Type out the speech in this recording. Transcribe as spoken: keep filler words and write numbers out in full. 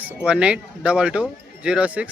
One eight double two zero six.